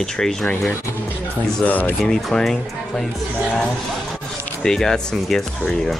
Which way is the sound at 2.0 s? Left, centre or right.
Centre.